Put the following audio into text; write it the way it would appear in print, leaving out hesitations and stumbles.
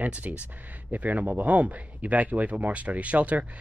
Entities. If you're in a mobile home, evacuate for more sturdy shelter.